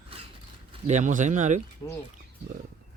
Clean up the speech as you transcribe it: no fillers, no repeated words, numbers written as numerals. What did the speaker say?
Demo છે માર્યો. હમ. બરાબર.